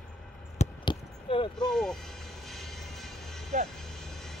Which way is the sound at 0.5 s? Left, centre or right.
Left.